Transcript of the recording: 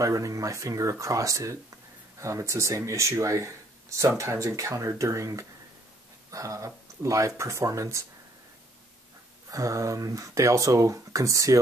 By running my finger across it. It's the same issue I sometimes encounter during live performance. They also conceal.